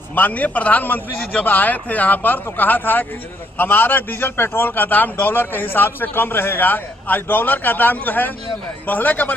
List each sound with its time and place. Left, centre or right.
0.1 s a man's voice: left